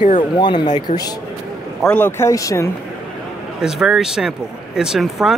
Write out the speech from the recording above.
Here at Wanenmacher's, our location is very simple. It's in front